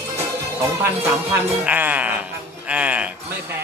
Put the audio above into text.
2,000 3,000 ไม่แพง